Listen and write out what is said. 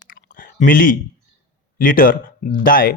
Milli litre.